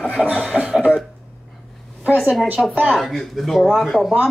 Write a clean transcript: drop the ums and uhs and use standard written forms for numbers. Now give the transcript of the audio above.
Presidential fact. Barack Obama.